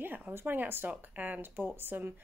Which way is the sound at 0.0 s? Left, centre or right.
Right.